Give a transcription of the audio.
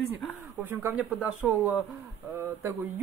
В общем, ко мне подошел такой.